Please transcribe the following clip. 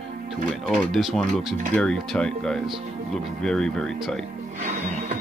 to win. Oh, this one looks very tight, guys. Looks very, very tight.